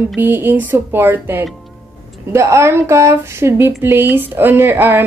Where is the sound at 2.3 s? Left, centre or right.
Right.